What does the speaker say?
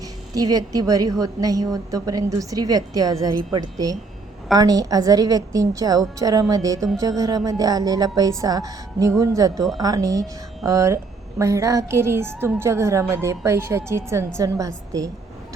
ती व्यक्ती बरी होत नाही होत तोपर्यंत दुसरी व्यक्ती आजारी पडते आणि आजारी व्यक्तींच्या उपचारामध्ये तुमच्या घरामध्ये आलेला पैसा निघून जातो आणि महिना अखेरीस तुमच्या घरामध्ये पैशाची चणचण भासते.